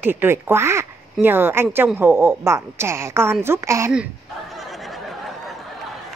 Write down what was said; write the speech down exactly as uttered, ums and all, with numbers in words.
Thì tuyệt quá, nhờ anh trông hộ bọn trẻ con giúp em.